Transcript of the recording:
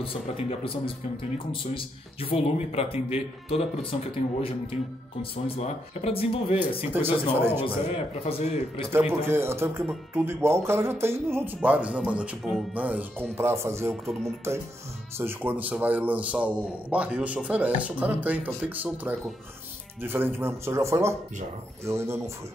Produção para atender a produção mesmo, porque eu não tenho nem condições de volume para atender toda a produção que eu tenho hoje, eu não tenho condições lá. É para desenvolver, assim, coisas novas, para fazer, para experimentar. Até porque tudo igual o cara já tem nos outros bares, né, mano? Tipo, né, comprar, fazer o que todo mundo tem. Ou seja, quando você vai lançar o barril, se oferece, o cara tem. Então tem que ser um treco diferente mesmo. Você já foi lá? Já. Eu ainda não fui.